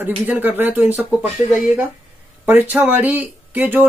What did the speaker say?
Revision कर रहे हैं तो इन सबको पढ़ते जाइएगा। परीक्षावाणी के जो